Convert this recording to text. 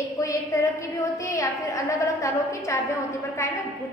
कोई एक तरह की भी होती है या फिर अलग अलग तालों की चाबियां होती है, पर काय में?